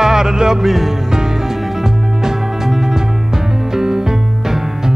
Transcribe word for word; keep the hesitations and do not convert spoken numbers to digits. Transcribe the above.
Love me.